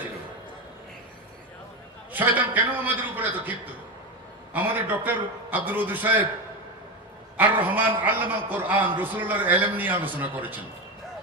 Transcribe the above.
শয়তান কেন আমাদের উপরে এত ক্ষিপ্ত? আমাদের ডক্টর আব্দুল ওদুদ সাহেব আর রহমান আল্লামা কোরআন, রাসূলুল্লাহর এলেম নিয়ে আলোচনা করেছেন।